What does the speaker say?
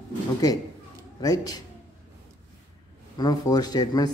Okay, right. మనం 4 statements.